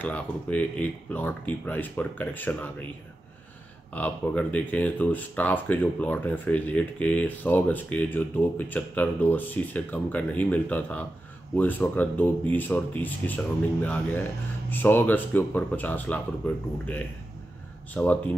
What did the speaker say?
लाख रुपए एक प्लॉट की प्राइस पर करेक्शन आ गई है। आप अगर देखें तो स्टाफ के जो प्लॉट हैं फेज़ 8 के 100 गज के, जो 275 280 से कम का नहीं मिलता था, वो इस वक्त 220 और 30 की सराउंडिंग में आ गया है। 100 गज के ऊपर 50 लाख रुपए टूट गए हैं। 3.25।